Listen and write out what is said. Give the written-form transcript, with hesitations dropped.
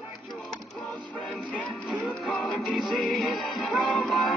Close friends get to call PC.